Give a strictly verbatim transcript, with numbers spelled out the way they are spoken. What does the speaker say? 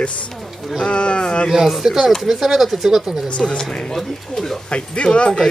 です。あー。いや、捨てたのが冷たいだと強かったんだけどね。そうですね。はい。では、今回。